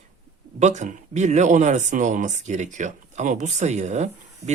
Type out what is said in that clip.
Bakın 1 ile 10 arasında olması gerekiyor. Ama bu sayı 1